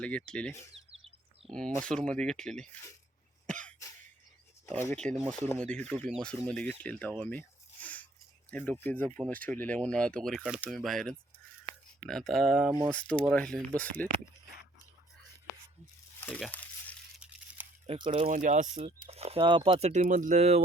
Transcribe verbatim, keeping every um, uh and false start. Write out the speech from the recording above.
घेतलेली मसूरमध्ये घेतलेली तेव्हा घेतलेली मसूरमध्ये ही टोपी मसूरमध्ये घेतलेली तेव्हा मी. ही टोपी जपूनच ठेवलेली आहे, उन्हाळ्यात वगैरे काढतो मी बाहेरच. आणि आता मस्त उभं राहिले बसले. ठीक आहे, इकडं म्हणजे असं ह्या पाचटीमधलं.